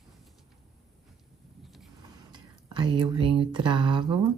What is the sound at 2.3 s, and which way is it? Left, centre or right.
Speech, centre.